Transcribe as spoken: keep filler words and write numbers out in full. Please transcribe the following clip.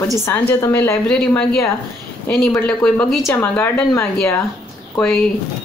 પછી સાંજે તમે લાઇબ્રેરીમાં ગયા એની બદલે કોઈ બગીચામાં, ગાર્ડનમાં ગયા, કોઈ.